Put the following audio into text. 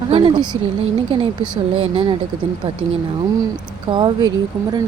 மகாநதி சீரியலில் இன்றைக்கான எபிசோடில் என்ன நடக்குதுன்னு பார்த்தீங்கன்னா, காவேரி குமரன்.